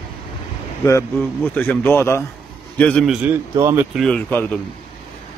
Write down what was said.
Ve bu muhteşem doğada gezimizi devam ettiriyoruz yukarı doğru.